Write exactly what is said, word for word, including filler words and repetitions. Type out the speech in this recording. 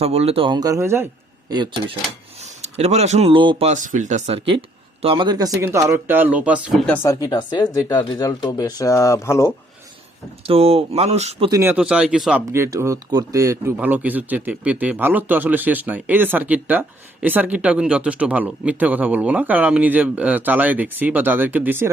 বললে তো অহংকার হয়ে যায়, এই হচ্ছে বিষয়। এরপরে আসুন low pass filter circuit. তো আমাদের কাছে কিন্তু আরও একটা low pass filter circuit আছে, যেটা রেজাল্টও বেশ আহ, ভালো। তো মানুষ প্রতিনিয়ত চায় কিছু আপগ্রেড করতে, একটু ভালো কিছু চেতে পেতে। ভালো তো আসলে শেষ নাই। এই যে সার্কিটটা, এই সার্কিটটাও কিন্তু যথেষ্ট ভালো, মিথ্যে কথা বলবো না, কারণ আমি নিজে আহ, চালাই দেখছি বা যাদেরকে দিছি।